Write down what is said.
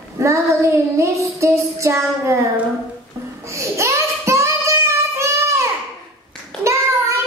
Mowgli leaves this jungle. It's dangerous here! No, I